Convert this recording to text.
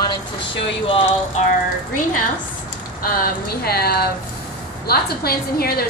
Wanted to show you all our greenhouse. We have lots of plants in here.